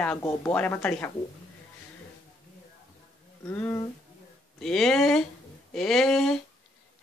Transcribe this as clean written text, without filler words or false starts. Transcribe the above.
Ngombo arĩa matarĩhagwo. Ĩĩ.